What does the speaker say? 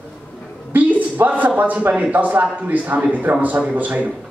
20 वर्षपछि पनि 10 लाख टुरिस्ट हामीले भित्राउन सकेको छैनौँ।